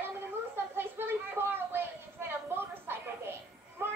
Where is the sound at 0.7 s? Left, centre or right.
Right.